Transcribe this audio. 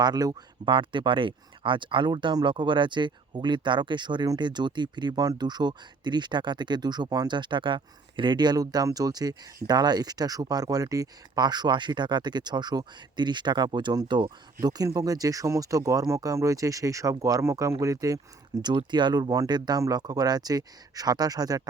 বাড়লেও বাড়তে পারে। আজ আলুর দাম লক্ষ্য করা যাচ্ছে হুগলির তারকেশ্বর ইউনিটে জ্যোতি ফ্রি বন্ড 230 টাকা থেকে 250 টাকা। রেডি আলুর দাম চলছে ডালা extra super quality 580 টাকা থেকে 630 টাকা পর্যন্ত। দক্ষিণবঙ্গের যে সমস্ত গড় মোকাম রয়েছে সেই সব গড় মোকামগুলিতে জ্যোতি আলুর বন্ডের দাম লক্ষ্য করা যাচ্ছে 27,000।